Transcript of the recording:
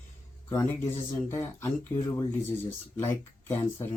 Chronic disease అంటే uncurable diseases like cancer.